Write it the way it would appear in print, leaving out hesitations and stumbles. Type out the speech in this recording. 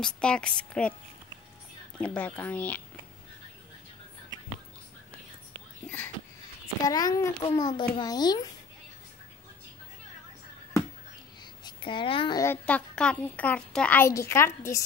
Stax Creed di belakangnya. Nah, sekarang aku mau bermain. Sekarang letakkan kartu ID card di.